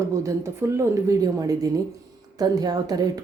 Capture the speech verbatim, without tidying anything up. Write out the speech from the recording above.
ಅಂತ ಫುಲ್ ಒಂದು ವೀಡಿಯೋ ಮಾಡಿದ್ದೀನಿ. ತಂದು ಯಾವ ಥರ.